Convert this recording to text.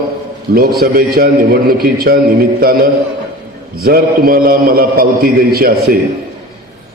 लोकसभेच्या निवडणुकीच्या निमित्तानं जर तुम्हाला मला पावती द्यायची असेल.